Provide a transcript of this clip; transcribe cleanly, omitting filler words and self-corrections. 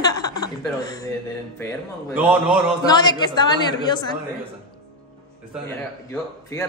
Sí, pero de enfermos, güey. No, no, no. No, de que estaba nerviosa. Estaba nerviosa. Estaba nerviosa. Yo, fíjate.